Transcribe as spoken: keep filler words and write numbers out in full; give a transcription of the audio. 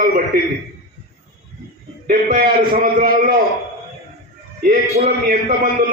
పట్టింది. డెబ్బై ఆరు సంవత్సరాలలో ఏ కులం ఎంతమంది.